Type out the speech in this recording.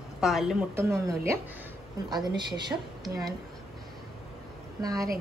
പാലിൽ മുട്ടുന്നൊന്നുമില്ല. അതിനുശേഷം ഞാൻ നാരങ്ങ.